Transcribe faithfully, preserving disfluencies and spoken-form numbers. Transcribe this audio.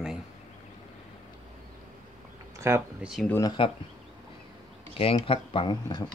ไหน ครับเดี๋ยวชิมดูนะครับ แกงผักปังนะครับ